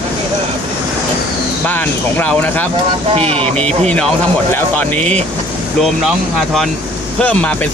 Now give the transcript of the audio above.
บ้านของเรานะครับ ที่มีพี่น้องทั้งหมดแล้วตอนนี้ รวมน้องอาทรเพิ่มมาเป็น